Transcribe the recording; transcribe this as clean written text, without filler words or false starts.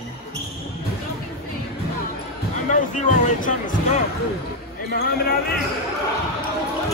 I know Zero ain't trying to stop. Hey, Muhammad Ali.